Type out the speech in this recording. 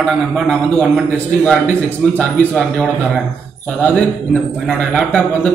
மாட்டாங்க நண்பா. நான் வந்து 1 month testing warranty, 6 month service வாரண்டியோட தரேன். ஸோ அதாவது இந்த என்னோட லேப்டாப் வந்து.